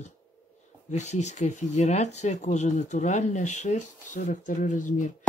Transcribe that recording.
Российская Федерация, кожа натуральная, шерсть, 42 размер.